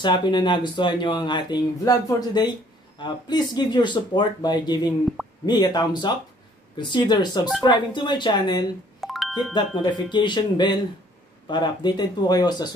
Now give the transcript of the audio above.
Happy na nagustuhan nyo ang ating vlog for today. Please give your support by giving me a thumbs up. Consider subscribing to my channel. Hit that notification bell para updated po kayo sa